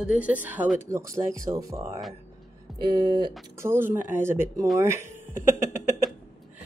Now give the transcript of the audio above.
This is how it looks like so far. It closed my eyes a bit more.